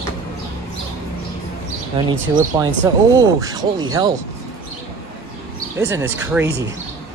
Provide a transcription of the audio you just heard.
No need to lip line. So, oh, holy hell. Isn't this crazy?